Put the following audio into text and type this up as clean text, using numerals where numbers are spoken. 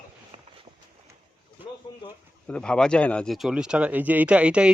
ভাবা যায় না যে 40 টাকা। এই যে এইটা।